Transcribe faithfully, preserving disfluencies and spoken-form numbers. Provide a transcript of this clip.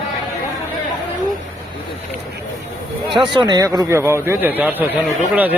છસો ને એક રૂપિયા ભાવ થયો છે. ચારસો છન્નું ટુકડા છે.